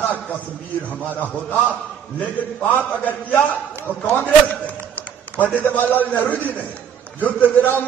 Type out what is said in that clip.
कश्मीर हमारा होता। लेकिन पाप अगर किया तो कांग्रेस ने, पंडित जवाहरलाल नेहरू जी ने युद्ध विराम।